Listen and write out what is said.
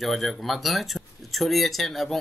যোগাযোগ মাধ্যমে ছড়িয়েছেন এবং।